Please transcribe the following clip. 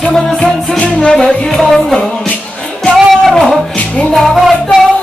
Give me the sense in your make it bang. Lord, in the.